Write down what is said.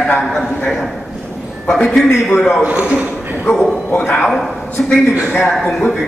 Trang, các anh chị thấy không? Và cái chuyến đi vừa rồi tổ chức một cái hội thảo xúc tiến du lịch Nga cùng với Việt.